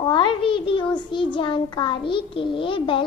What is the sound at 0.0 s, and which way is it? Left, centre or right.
A child's voice, centre.